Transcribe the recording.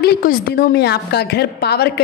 अगले कुछ दिनों में आपका घर पावर।